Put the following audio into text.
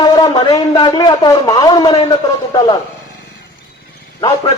ಅವರ ಮನೆಯಿಂದಾಗ್ಲಿ ಅಥವಾ ಅವ್ರ ಮಾವನ ಮನೆಯಿಂದ ತರೋ ದುಡ್ಡಲ್ಲ ಅದು. ನಾವು.